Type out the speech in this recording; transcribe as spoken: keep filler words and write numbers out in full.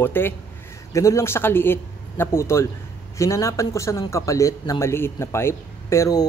Bote. Ganun lang siya kaliit na putol. Hinanapan ko siya ng kapalit na maliit na pipe, pero